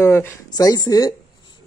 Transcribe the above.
Size.